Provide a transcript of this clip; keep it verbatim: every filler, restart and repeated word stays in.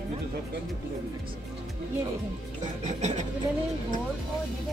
ये देखें, गोल्ड और।